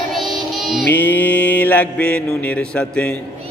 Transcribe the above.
Me লাগবে নুনের সাথে।